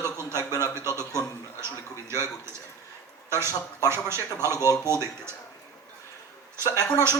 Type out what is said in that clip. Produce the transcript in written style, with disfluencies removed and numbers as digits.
যতক্ষণ থাকবেন আপনি ততক্ষণ আসলে খুব এনজয় করতে চান, তার সাথে পাশাপাশি একটা ভালো গল্পও দেখতে চান। সো এখন আসলে।